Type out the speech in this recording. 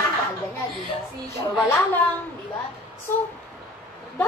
Palda niya, di ba? Or wala lang, di ba? So,